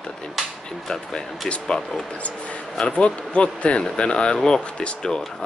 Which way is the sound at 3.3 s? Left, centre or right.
Left.